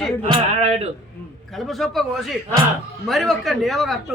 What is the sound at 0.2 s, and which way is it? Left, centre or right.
Speech, right.